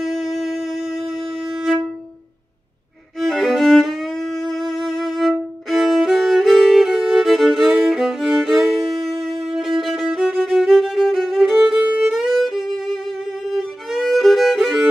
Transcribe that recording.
(no speech)